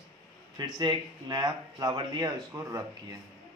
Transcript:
फिर से एक नया फ्लावर लिया और इसको रब किया।